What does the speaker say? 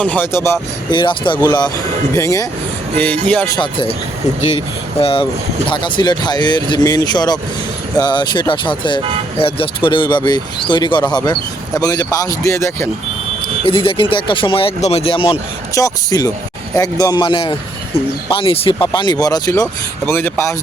হয়তো বা এই রাস্তাগুলা ভেঙে এই ইয়ার সাথে যে ঢাকা সিলেট হাইওয়ের যে মেইন সড়ক সেটার সাথে অ্যাডজাস্ট করে ওইভাবেই তৈরি করা হবে। এবং এই যে পাশ দিয়ে দেখেন, এদিক দিয়ে কিন্তু একটা সময় একদম যেমন চক ছিল, একদম মানে পানি ভরা ছিল। এবং এই যে পাশ।